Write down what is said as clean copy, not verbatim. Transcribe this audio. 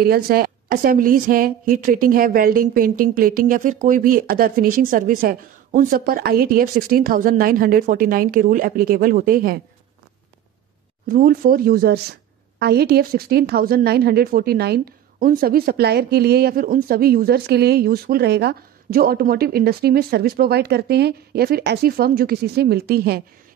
Materials है, assemblies हैं, heat treating है, welding, painting, plating या फिर कोई भी other finishing service है, उन सब पर IATF 16949 के रूल एप्लीकेबल होते हैं। Rule for users. IATF 16949 उन सभी सप्लायर के लिए या फिर उन सभी यूजर्स के लिए यूजफुल रहेगा जो ऑटोमोटिव इंडस्ट्री में सर्विस प्रोवाइड करते हैं या फिर ऐसी फर्म जो किसी से मिलती हैं।